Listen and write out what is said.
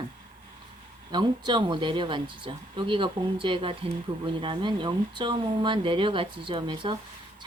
0.5 내려간 지점, 여기가 봉제가 된 부분이라면 0.5만 내려간 지점에서.